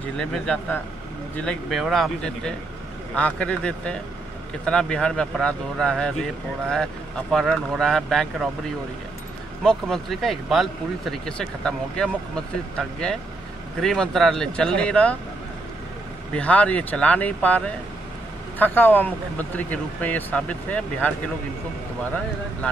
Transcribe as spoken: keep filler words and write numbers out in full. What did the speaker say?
जिले में जाता है, जिले के ब्यौरा हम देते हैं, आंकड़े देते हैं, कितना बिहार में अपराध हो रहा है, रेप हो रहा है, अपहरण हो रहा है, बैंक रॉबरी हो रही है। मुख्यमंत्री का इकबाल पूरी तरीके से खत्म हो गया। मुख्यमंत्री थक गए, गृह मंत्रालय चल नहीं रहा, बिहार ये चला नहीं पा रहे, थका हुआ मुख्यमंत्री के रूप में ये साबित है। बिहार के लोग इनको दोबारा ला।